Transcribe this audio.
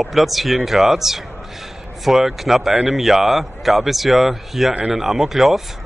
Hauptplatz hier in Graz. Vor knapp einem Jahr gab es ja hier einen Amoklauf.